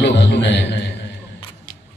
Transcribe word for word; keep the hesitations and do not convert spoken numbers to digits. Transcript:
लोग हमने।